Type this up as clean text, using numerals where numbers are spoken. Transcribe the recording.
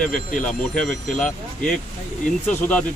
व्यक्तीला, मोठ्या व्यक्तीला एक इंच सुद्धा.